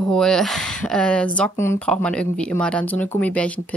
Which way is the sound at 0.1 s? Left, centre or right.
Centre.